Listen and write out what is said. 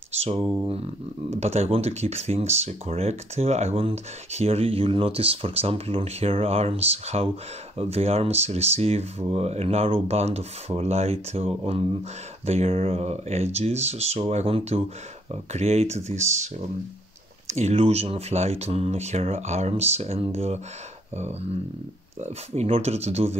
So, but I want to keep things correct. I want here, you'll notice, for example, on her arms, how the arms receive a narrow band of light on their edges. So I want to create this illusion of light on her arms, and in order to do